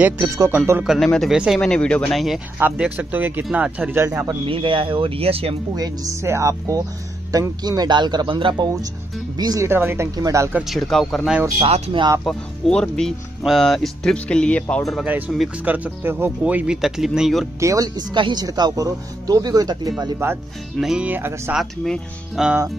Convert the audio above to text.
Black thrips को control करने में। तो वैसे ही मैंने वीडियो बनाई है, आप देख सकते हो कि कितना अच्छा रिजल्ट यहाँ पर मिल गया है। और यह शैम्पू है जिससे आपको टंकी में डालकर 15 पाउच 20 लीटर वाली टंकी में डालकर छिड़काव करना है। और साथ में आप और भी इस थ्रिप्स के लिए पाउडर वगैरह इसमें मिक्स कर सकते हो, कोई भी तकलीफ नहीं। और केवल इसका ही छिड़काव करो तो भी कोई तकलीफ वाली बात नहीं है। अगर साथ में